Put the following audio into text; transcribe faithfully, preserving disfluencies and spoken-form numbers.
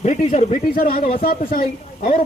ಬ್ರಿಟಿಷರು ಬ್ರಿಟಿಷರು ಆಗ ವಸಾಹತುಶಾಹಿ ಅವರು.